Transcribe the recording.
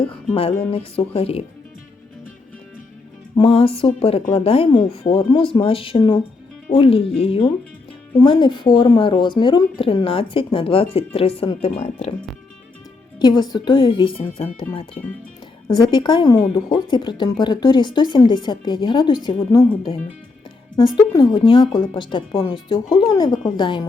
Мелених сухарів. Масу перекладаємо у форму, змащену олією. У мене форма розміром 13 на 23 см і висотою 8 см. Запікаємо у духовці при температурі 175 градусів 1 годину. Наступного дня, коли паштет повністю охолоне, викладаємо.